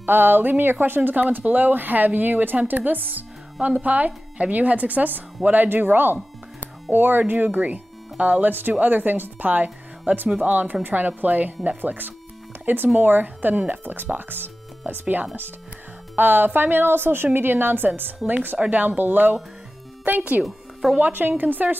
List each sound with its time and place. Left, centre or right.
0.0 s a woman's voice: right
1.3 s speech: right
16.8 s a woman's voice: right